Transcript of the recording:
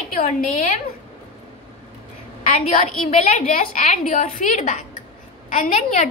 Your name and your email address and your feedback, and then your